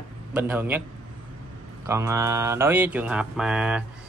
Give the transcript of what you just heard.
Bình thường nhất. Còn đối với trường hợp mà